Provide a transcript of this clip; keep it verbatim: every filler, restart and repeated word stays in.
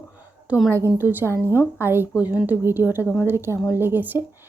তোমরা কিন্তু জানিও। আর এই পর্যন্ত ভিডিওটা তোমাদের কেমন লেগেছে।